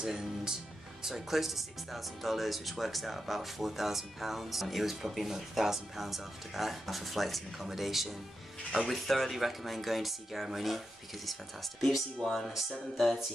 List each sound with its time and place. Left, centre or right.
0.0 s speech: centre
12.2 s speech: centre